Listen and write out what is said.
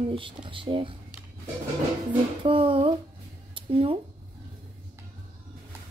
להשתכשך. ופה, נו.